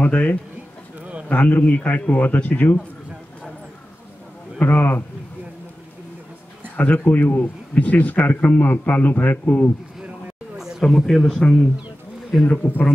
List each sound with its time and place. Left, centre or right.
0.0 s a man's voice: left
4.6 s a man's voice: left
6.8 s a man's voice: left
10.8 s speech: centre
12.4 s a man's voice: left